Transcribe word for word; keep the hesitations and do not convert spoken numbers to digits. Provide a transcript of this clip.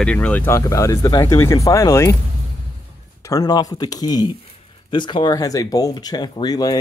I didn't really talk about is the fact that we can finally turn it off with the key. This car has a bulb check relay.